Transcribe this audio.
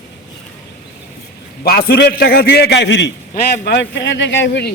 বাছুরের টাকা দিয়ে গায়ে ফিরি। হ্যাঁ, 12 টাকা দিয়ে গায়ে ফিরি।